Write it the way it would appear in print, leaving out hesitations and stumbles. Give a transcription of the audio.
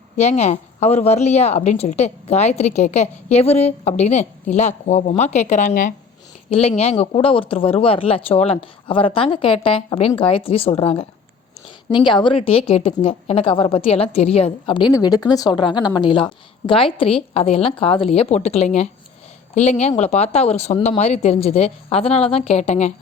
ஏங்க அவர் வரலையா அப்படின்னு சொல்லிட்டு காயத்ரி கேட்க, எவரு அப்படின்னு நிலா கோபமாக கேட்குறாங்க. இல்லைங்க, எங்கள் கூட ஒருத்தர் வருவார்ல சோழன், அவரை தாங்க கேட்டேன் அப்படின்னு காயத்ரி சொல்கிறாங்க. நீங்கள் அவர்கிட்டயே கேட்டுக்குங்க, எனக்கு அவரை பற்றி எல்லாம் தெரியாது அப்படின்னு வெடுக்குன்னு சொல்கிறாங்க நம்ம நிலா. காயத்ரி அதையெல்லாம் காதுலையே போட்டுக்கலைங்க. இல்லைங்க, உங்களை பார்த்தா அவர் சொந்த மாதிரி தெரிஞ்சுது, அதனால தான் கேட்டேங்க.